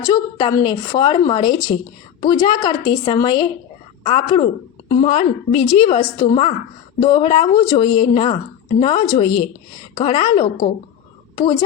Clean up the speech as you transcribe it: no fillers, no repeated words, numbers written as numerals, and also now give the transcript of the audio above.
અચૂક તમને ફળ મળે છે. પૂજા કરતી સમયે આપણું મન બીજી વસ્તુમાં દોહડાવવું જોઈએ ન જોઈએ. ઘણા લોકો પૂજા.